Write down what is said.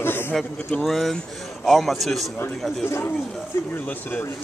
I'm happy with the run. All my testing, I think I did a pretty good job. You're listed at